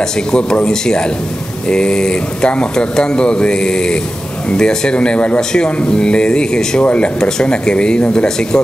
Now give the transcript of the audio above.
SICOT provincial. Estamos tratando de hacer una evaluación. Le dije yo a las personas que vinieron de la SICOT,